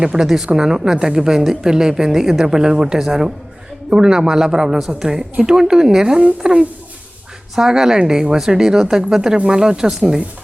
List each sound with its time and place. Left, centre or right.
0.0 s a woman's voice: centre